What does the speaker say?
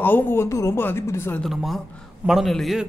அவங்க வந்து ரொம்ப அதிபுத்திசாலித்தனமாக மனநிலையை.